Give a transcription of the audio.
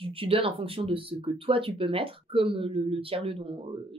Tu donnes en fonction de ce que toi tu peux mettre, comme le tiers-lieu dont